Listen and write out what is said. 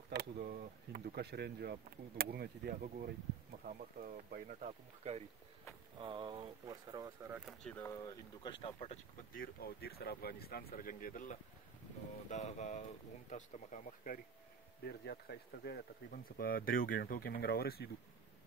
تاسو د هندوکش رینج د غرونه چې دی هغه ګورئ، مخامخ باینه ټاپ هم ښکاري. ورسره کوم چې د هندوکش دا پټه چې په دیر او دیر سره افغانستان سره جنګېدل، نو دا هغه هم تاسو ته مخامخ ښکاري. ډېر زیات ښایسته ځای دی. تقریبا څه په 3 ګنټو کې موږ راورسېدو.